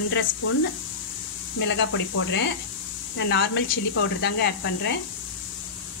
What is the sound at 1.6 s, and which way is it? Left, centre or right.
Speech, left.